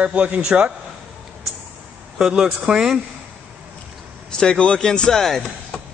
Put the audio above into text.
Sharp looking truck. Hood looks clean. Let's take a look inside.